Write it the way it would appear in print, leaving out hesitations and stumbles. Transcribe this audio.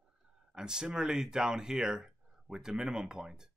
And similarly down here with the minimum point.